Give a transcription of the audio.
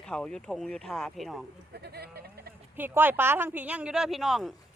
เขาอยู่ทงอยู่ทาพี่น้อง พี่ก้อยปลาทั้งพี่ยั่งอยู่เด้อพี่น้อง